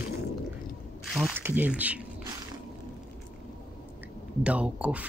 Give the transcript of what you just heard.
Potknięć, dołków.